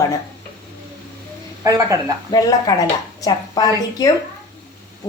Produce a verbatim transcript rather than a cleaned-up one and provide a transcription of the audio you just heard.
ആണ്. വെള്ളക്കടല. വെള്ളക്കടല ചപ്പാത്തിക്കും.